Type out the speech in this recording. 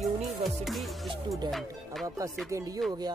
University student, अब आपका second ये हो गया।